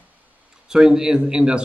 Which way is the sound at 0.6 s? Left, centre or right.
Centre.